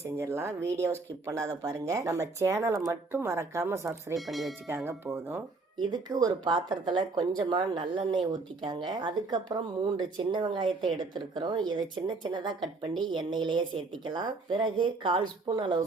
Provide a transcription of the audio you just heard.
செஞ்சிடலாம். Video skip பண்ணாத பாருங்க. நம்ம சேனலை மட்டும் மறக்காம சப்ஸ்கிரைப் பண்ணி வச்சுக்காங்க போதும். இதுக்கு ஒரு பாத்திரத்தில் கொஞ்சமாக நல்லெண்ணெய் ஊற்றிக்காங்க. அதுக்கப்புறம் 3 சின்ன வெங்காயத்தை எடுத்துருக்கிறோம். இதை சின்ன சின்னதாக கட் பண்ணி எண்ணெயிலேயே சேர்த்திக்கலாம். பிறகு 1/4 ஸ்பூன் அளவுக்கு.